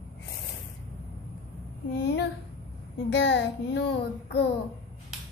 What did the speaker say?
N D N G.